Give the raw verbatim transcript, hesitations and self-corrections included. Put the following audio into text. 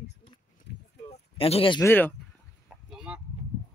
Il y a un truc qui a explosé là.